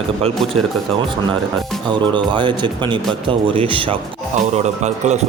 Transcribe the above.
பல்கூச்சம் இருக்கிறதாகவும் சொன்னார். அவரோட வாயை செக் பண்ணி பார்த்தா ஒரே ஷாக். அவரோட பற்களை.